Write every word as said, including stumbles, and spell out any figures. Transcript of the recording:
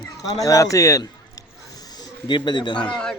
এবার আছে গ্রিপটা দিতে। হ্যাঁ।